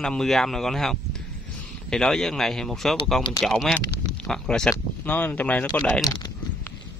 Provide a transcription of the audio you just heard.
50g rồi con thấy không. Thì đối với cái này thì một số bà con mình trộn á, hoặc là xịt nó trong đây nó có để nè.